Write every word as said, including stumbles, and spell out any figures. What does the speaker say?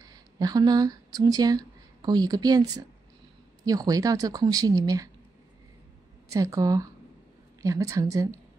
然后呢，中间钩一个辫子，又回到这空隙里面，再钩两个长针。